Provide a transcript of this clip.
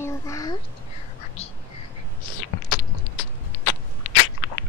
Loud? Okay.